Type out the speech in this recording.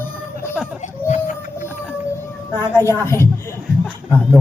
ตากับยาย หนู